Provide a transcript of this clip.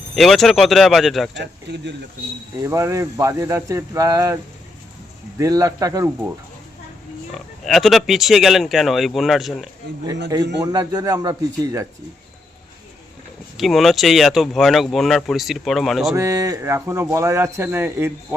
এবছর কত টাকা বাজেট রাখছেন? এবারে বাজেট আছে প্রায় 1.5 লাখ টাকার উপর। এতটা পিছিয়ে গেলেন কেন এই বন্যার জন্য? এই বন্যার জন্য আমরা পিছিয়ে যাচ্ছি। কি মনে হচ্ছে, এই এত ভয়ানক বন্যার পরিস্থিতির পরও মানুষ? তবে এখনো বলা যাচ্ছে না এর।